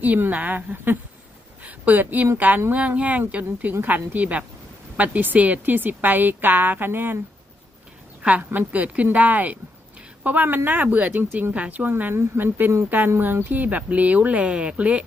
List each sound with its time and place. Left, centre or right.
0.0 s speech: right
8.2 s a woman's voice: right
8.4 s speech: right
11.5 s speech: right